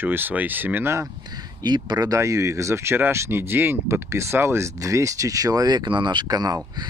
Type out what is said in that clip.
Свои семена и продаю их. За вчерашний день подписалось 200 человек на наш канал.